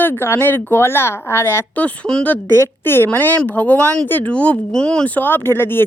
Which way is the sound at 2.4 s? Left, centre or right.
Left.